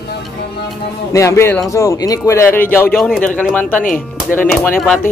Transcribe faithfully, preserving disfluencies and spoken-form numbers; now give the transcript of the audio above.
Nih ambil langsung. Ini kue dari jauh-jauh nih, dari Kalimantan nih. Dari Nek Wane Patih.